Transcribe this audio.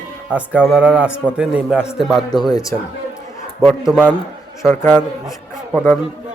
আজকে ওনারা রাজপথে নেমে আসতে বাধ্য হয়েছেন। বর্তমান সরকার প্রধান।